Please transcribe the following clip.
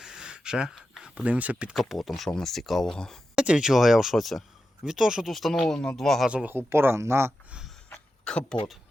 Ще подивимося під капотом, що в нас цікавого. Знаєте, від чого я в шоці? Від того, що тут встановлено два газових упора на капот.